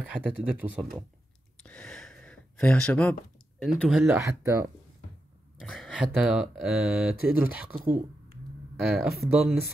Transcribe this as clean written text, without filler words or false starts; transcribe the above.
حتى تقدر توصل له. فيا شباب انتو هلا حتى تقدروا تحققوا أفضل نسخة.